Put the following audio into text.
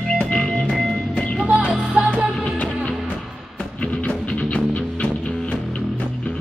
Come on, stomp your feet now.